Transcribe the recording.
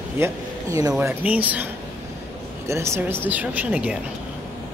Yep, you know what that means. You got a service disruption again.